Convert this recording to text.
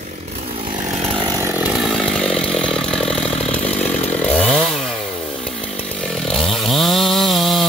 (no speech)